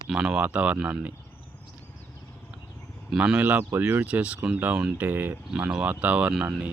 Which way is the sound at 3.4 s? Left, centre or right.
Right.